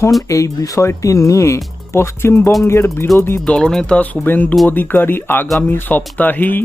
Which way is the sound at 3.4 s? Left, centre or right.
Centre.